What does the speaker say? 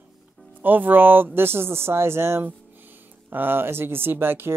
Overall, this is the size M. As you can see back here,